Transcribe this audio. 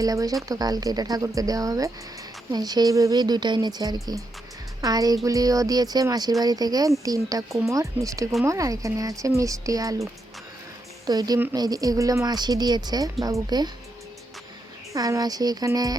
পয়লা বৈশাখ, তো কালকে এটা ঠাকুরকে দেওয়া হবে, সেই ভেবেই দুইটা এনেছে আর কি। আর এগুলিও দিয়েছে মাসির বাড়ি থেকে, তিনটা কুমড়, মিষ্টি কুমড়, আর এখানে আছে মিষ্টি আলু। তো এগুলো মাসি দিয়েছে বাবুকে। আর মাসি এখানে।